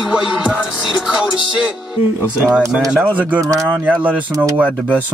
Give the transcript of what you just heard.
Where you gotta see the coldest shit. All right, man, that was a good round. Y'all let us know who had the best.